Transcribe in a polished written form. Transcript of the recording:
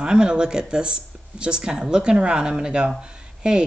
I'm going to look at this, just kind of looking around. I'm going to go, hey,